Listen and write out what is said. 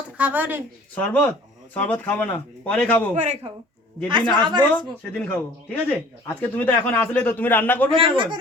খাবারে। শরবত? শরবত খাবো না, পরে খাবো। পরে খাবো। যেদিন আসবো সেদিন খাবো, ঠিক আছে? আজকে তুমি তো এখন আসলে, তো তুমি রান্না করবে তো এখন?